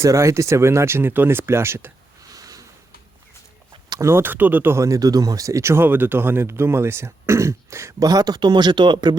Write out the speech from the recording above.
Обсирайтеся, ви наче не то не спляшете. Ну от хто до того не додумався? І чого ви до того не додумалися? Багато хто може то приблизно.